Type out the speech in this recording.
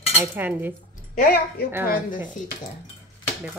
I can this. Ja, you can sit there.